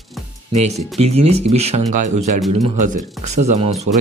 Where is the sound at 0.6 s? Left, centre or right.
Right.